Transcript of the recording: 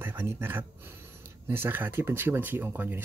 ไทยพาณิชย์นะครับ ในสาขาที่เป็นชื่อบัญชีองค์กรอยู่ใน